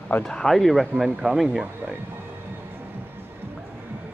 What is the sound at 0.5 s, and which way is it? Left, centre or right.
Speech, centre.